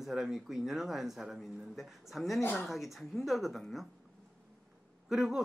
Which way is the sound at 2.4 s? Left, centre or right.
Left.